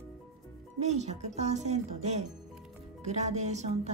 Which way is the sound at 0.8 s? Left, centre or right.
Right.